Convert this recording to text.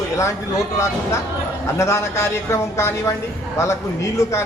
ఎలాంటి లోటు రాకుండా అన్నదాన కార్యక్రమం కానివ్వండి, వాళ్ళకు నీళ్లు.